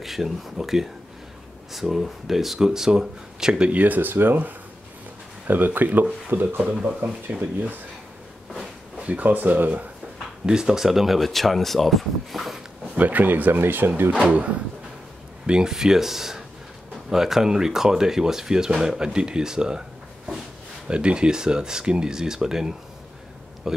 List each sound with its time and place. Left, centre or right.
0.0 s speech: centre
3.6 s speech: right
6.3 s speech: right
7.2 s speech: right
8.9 s a sound: right
9.2 s speech: right
10.4 s speech: centre
12.9 s speech: right
14.1 s speech: right
15.4 s speech: centre
20.9 s speech: centre